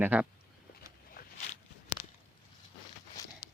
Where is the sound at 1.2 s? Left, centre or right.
Left.